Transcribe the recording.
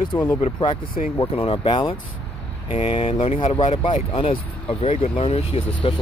Just doing a little bit of practicing, working on our balance, and learning how to ride a bike. Unna is a very good learner. She has a special